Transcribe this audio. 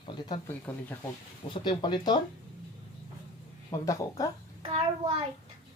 Palitan pag ikaw ni Jacob. Usa tayong paliton? Magdako ka? Car white.